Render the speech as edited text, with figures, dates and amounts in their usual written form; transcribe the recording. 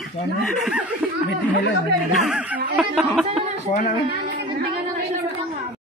Meeting nila. Kuha na.